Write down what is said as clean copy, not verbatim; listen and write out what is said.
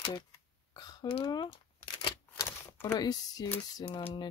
Deckel. Oder ich sehe sie noch nicht.